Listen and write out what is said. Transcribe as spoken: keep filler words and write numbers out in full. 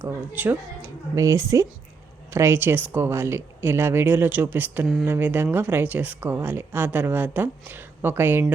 కోవచ్చు. వేసి ఫ్రై చేసుకోవాలి. ఇలా వీడియోలో చూపిస్తున్న విధంగా ఫ్రై చేసుకోవాలి. ఆ తర్వాత ఒక ఎండు.